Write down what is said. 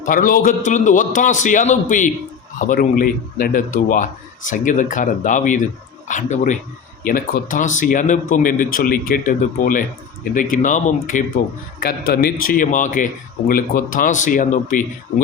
பரலோகத்திலிருந்து ஒத்தாசை அனுப்பி அவர் உங்களை நடத்துவார். சங்கீதக்காரர் தாவீது, ஆண்டவரே எனக்கு ஒத்தாசை அனுப்பும் என்று சொல்லி கேட்டது போல இன்றைக்கு நாமும் கேட்போம். கர்த்தர் நிச்சயமாக உங்களுக்கு ஒத்தாசை அனுப்பி.